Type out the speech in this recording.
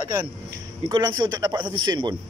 Kan? Kau langsung tak dapat satu sen pun.